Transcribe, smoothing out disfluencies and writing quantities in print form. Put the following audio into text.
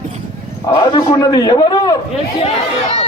ఆదుకున్నది ఎవరు?